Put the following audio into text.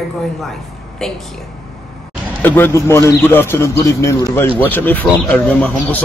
Grow in life. Thank you. A great good morning, good afternoon, good evening, wherever you're watching me from. I remember humble.